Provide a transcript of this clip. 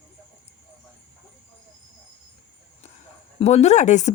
বন্ধুরা, রেসিপি।